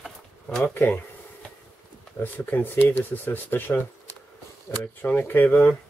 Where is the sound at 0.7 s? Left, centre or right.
Left.